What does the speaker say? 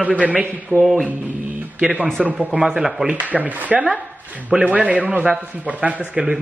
Vive en México y quiere conocer un poco más de la política mexicana, pues le voy a leer unos datos importantes que Luis